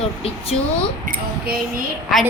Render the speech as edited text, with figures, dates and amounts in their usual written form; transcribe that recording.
ഒട്ടിച്ചു. ഓക്കെ, ഇനി.